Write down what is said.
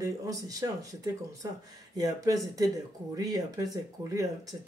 On s'échange, c'était comme ça. Et après, c'était des courriers, après ces courriers, c'était.